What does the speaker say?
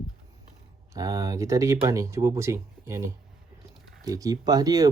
Ha, kita ada kipas ni. Cuba pusing yang ni. Okay, kipas dia.